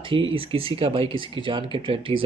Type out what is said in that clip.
ही इस किसी का भाई किसी की जान के टीजर।